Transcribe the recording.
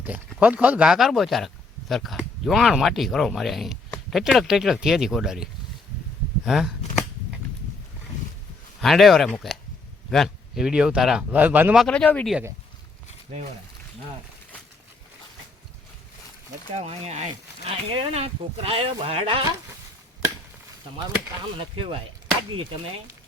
ખોદ ખોદ ઘા કર બચારક સરખા જોવાણ માટી કરો. મારે અહીં ટચડક ટચડક થઈ હતી કોડારી. હા, હાંડે વરે મૂકે ગન એ વિડીયો ઉતારા બંધમાં કરજો વિડીયો કે નહીં વરે. હા બચ્ચા, અહીંયા અહીંયા ના છોકરાએ ભાડા તમારું કામ નથી ભાઈ. આજે તમે.